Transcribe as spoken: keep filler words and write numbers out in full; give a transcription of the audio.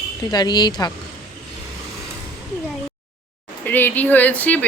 তুই দাঁড়িয়েই থাক। রেডি হয়েছি।